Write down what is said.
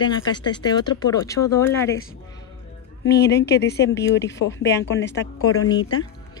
Miren, acá está este otro por $8. Miren que dicen beautiful. Vean con esta coronita.